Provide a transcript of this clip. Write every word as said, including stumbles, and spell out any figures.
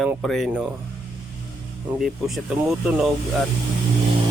Preno. Hindi po siya tumutunog at.